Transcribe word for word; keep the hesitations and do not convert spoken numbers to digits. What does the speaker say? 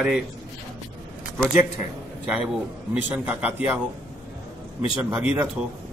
Project हैं, चाहे वो मिशन काकतीय हो, मिशन भगीरथ हो।